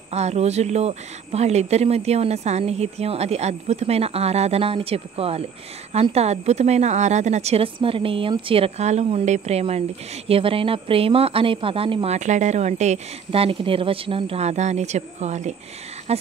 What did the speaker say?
ఆ రోజుల్లో వాళ్ళిద్దరి మధ్య ఉన్న సాన్నిహిత్యం అది అద్భుతమైన ఆరాధన అని చెప్పుకోవాలి. అంత అద్భుతమైన ఆరాధన చిరస్మరణీయం, చిరకాలం ఉండే ప్రేమ అండి. ఎవరైనా ప్రేమ అనే పదాన్ని మాట్లాడారు అంటే దానికి నిర్వచనం రాధా అని చెప్పుకోవాలి.